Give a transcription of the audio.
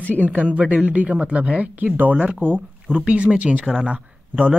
इनकन्वर्टेबिलिटी का मतलब है कि डॉलर को रुपीज़ में चेंज कराना, डॉलर।